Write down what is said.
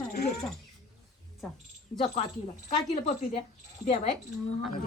ये, चल चल जा काकीला, काकीला पप्पी द्या, द्या बाई.